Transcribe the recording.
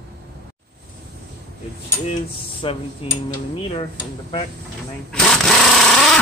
It is 17 millimeter in the back and 19.